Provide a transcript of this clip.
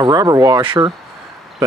A rubber washer.